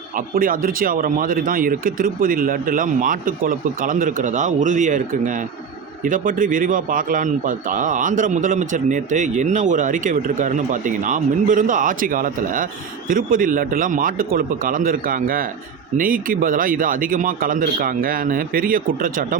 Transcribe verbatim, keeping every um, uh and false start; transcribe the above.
அப்படி அதிர்ச்சி ஆகிற மாதிரி தான் இருக்குது. திருப்பதி லட்டில் மாட்டு கொழுப்பு கலந்துருக்கிறதா உறுதியாக இருக்குங்க. இதை பற்றி விரிவாக பார்க்கலான்னு பார்த்தா, ஆந்திர முதலமைச்சர் நேற்று என்ன ஒரு அறிக்கை விட்டிருக்காருன்னு பார்த்தீங்கன்னா, முன்பிருந்த ஆட்சி காலத்தில் திருப்பதி லட்டில் மாட்டுக்கொழுப்பு கலந்துருக்காங்க, நெய்க்கு பதிலாக இதை அதிகமாக கலந்துருக்காங்கன்னு பெரிய குற்றச்சாட்டை.